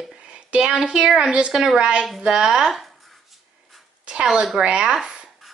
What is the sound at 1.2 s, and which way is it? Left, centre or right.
Speech, centre.